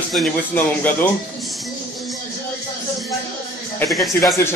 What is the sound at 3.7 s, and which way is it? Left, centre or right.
Speech, centre.